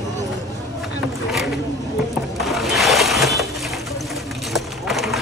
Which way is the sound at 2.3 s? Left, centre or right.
Centre.